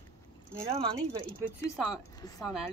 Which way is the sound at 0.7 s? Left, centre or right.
Centre.